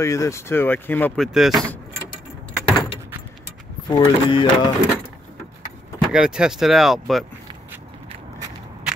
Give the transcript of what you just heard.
You this too. I came up with this for the I got to test it out, but.